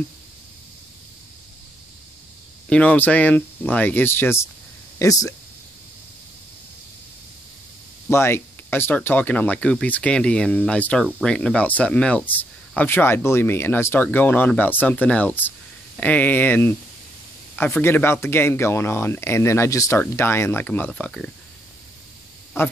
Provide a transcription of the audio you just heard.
You know what I'm saying? Like, it's like, I start talking, I'm like, ooh, piece of candy, and I start ranting about something else. I've tried, believe me, and I start going on about something else, and I forget about the game going on, and then I just start dying like a motherfucker. I've